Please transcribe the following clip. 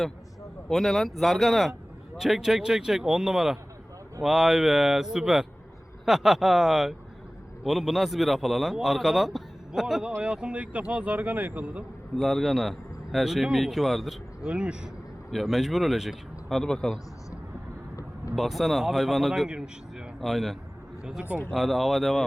O ne lan? Zargana. Çek çek çek çek. 10 numara. Vay be, süper. Oğlum bu nasıl bir rapala lan? Arkadan. Bu arada hayatımda ilk defa zargana yakaladım. Zargana. Her şeyin bir Öldü mü bu? iki vardır. Ölmüş. Ya mecbur ölecek. Hadi bakalım. Baksana hayvana. Abi kafadan girmişiz ya. Aynen. Yazık olmuş. Hadi ava devam.